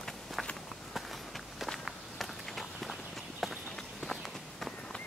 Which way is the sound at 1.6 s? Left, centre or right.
Centre.